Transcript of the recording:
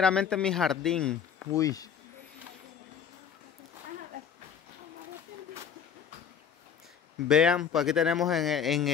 Primeramente mi jardín. Uy. Vean, pues aquí tenemos en